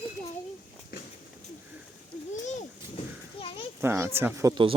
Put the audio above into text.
Так, ця фотозона.